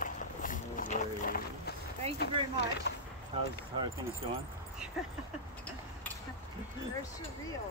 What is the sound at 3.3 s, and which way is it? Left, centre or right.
Speech, right.